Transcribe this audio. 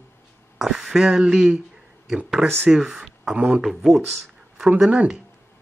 A fairly impressive amount of votes from the Nandi.